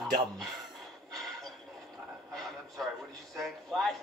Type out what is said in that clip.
Dumb. I'm sorry, what did you say? What?